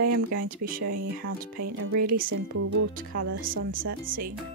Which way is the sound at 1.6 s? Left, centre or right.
Right.